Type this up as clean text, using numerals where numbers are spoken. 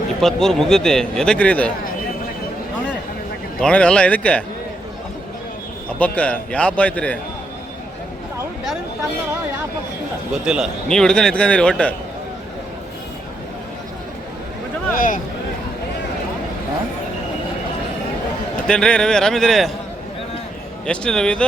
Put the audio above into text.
23 ಮುಗ್ದೈತಿ. ಎದಕ್ಕೆ ರೀ ಇದು? ತೊಗೊಂಡ್ರಿ ಅಲ್ಲ, ಎದಕ್ಕೆ? ಹಬ್ಬಕ್ಕೆ. ಯಾವ ಹಬ್ಬ ಐತ್ರಿ? ಗೊತ್ತಿಲ್ಲ. ನೀವು ಹಿಡ್ಕೊಂಡು ನಿಂತ್ಕೊಂಡಿರಿ ಒಟ್ಟು. ಮತ್ತೇನ್ರಿ ರವಿ, ಆರಾಮಿದ್ರಿ? ಎಷ್ಟು ರವಿ ಇದು?